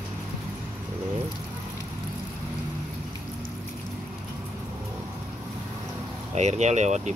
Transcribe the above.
Ini airnya lewat di